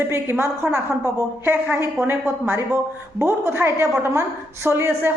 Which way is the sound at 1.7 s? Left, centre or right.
Right.